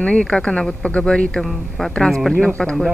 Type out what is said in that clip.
И как она вот по габаритам, по транспортным подходит?